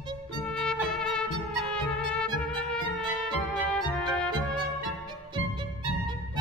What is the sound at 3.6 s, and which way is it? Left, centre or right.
Music, centre.